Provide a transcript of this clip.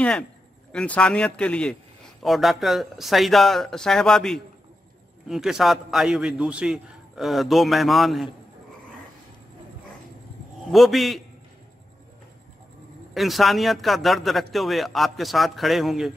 हैं इंसानियत के लिए। और डॉक्टर सईदा साहिबा भी उनके साथ आई हुई दूसरी दो मेहमान हैं, वो भी इंसानियत का दर्द रखते हुए आपके साथ खड़े होंगे।